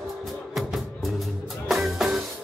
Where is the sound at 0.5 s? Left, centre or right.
Centre.